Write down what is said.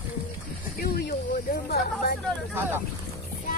Sada.